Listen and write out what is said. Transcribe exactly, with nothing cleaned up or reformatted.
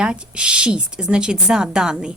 шість. Значить, за даний